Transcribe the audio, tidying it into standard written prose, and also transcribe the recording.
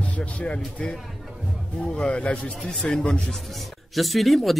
Chercher à lutter pour la justice et une bonne justice. Je suis libre.